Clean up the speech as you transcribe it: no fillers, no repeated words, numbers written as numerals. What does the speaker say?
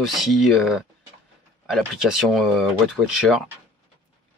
Aussi à l'application Weight Watcher.